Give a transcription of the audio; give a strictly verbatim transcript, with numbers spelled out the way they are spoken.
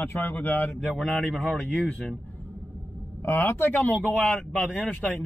Trailer that, I, that we're not even hardly using. Uh, I think I'm gonna go out by the interstate and